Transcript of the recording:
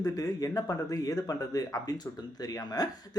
இருந்துட்டு என்ன பண்றது ஏது பண்றது அப்படின்னு சொல்லிட்டு வந்து தெரியாம.